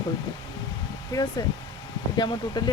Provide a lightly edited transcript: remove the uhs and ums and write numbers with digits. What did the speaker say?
ঠিক আছে? এটা আমার টোটালি।